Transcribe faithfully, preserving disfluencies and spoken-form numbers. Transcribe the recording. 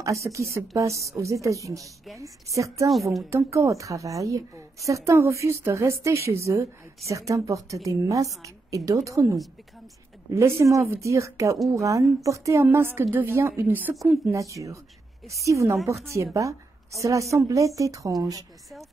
À ce qui se passe aux États-Unis. Certains vont encore au travail, certains refusent de rester chez eux, certains portent des masques et d'autres non. Laissez-moi vous dire qu'à Wuhan, porter un masque devient une seconde nature. Si vous n'en portiez pas, cela semblait étrange.